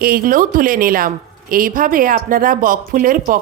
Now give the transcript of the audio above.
এইগুলোও তুলে নিলাম। এইভাবে আপনারা বকফুলের।